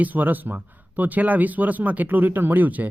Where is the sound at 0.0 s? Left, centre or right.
Right.